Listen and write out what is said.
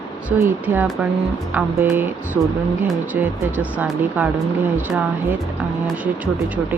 So इथे आपण आंबे सोलून घ्यायचे, त्याच्या साली काढून घ्यायच्या आहेत आणि असे छोटे छोटे.